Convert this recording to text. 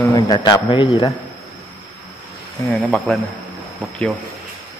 Cạp cạp mấy cái gì đó. Cái này nó bật lên nè, bật vô.